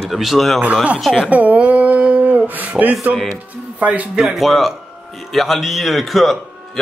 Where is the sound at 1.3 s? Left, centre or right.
Right.